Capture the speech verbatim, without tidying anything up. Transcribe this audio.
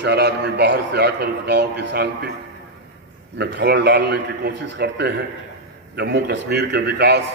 चार आदमी बाहर से आकर उस गांव की शांति में खलल डालने की कोशिश करते हैं। जम्मू कश्मीर के विकास।